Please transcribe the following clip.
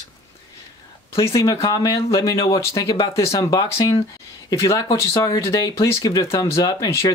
Please leave me a comment. Let me know what you think about this unboxing. If you like what you saw here today, please give it a thumbs up and share.